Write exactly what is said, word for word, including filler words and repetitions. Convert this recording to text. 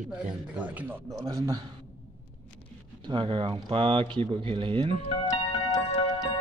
Kino do la na. Ta ka gang pa keyboard hi lein.